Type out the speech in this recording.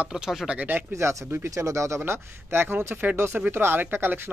মাত্র 600 টাকা। এটা এক পিসে আছে, দুই পিস চাইলেও দেওয়া যাবে না। তো এখন হচ্ছে ফেরদৌসের ভিতরে আরেকটা কালেকশন।